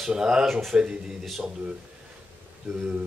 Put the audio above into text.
Personnages, on fait des sortes de